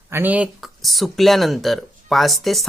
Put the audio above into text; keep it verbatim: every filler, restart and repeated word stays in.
आणि एक सुकल्यानंतर पाच ते.